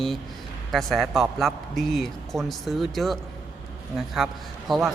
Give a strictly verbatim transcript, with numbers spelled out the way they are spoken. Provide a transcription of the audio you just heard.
กระแสตอบรับดีคนซื้อเยอะ นะครับ เพราะว่า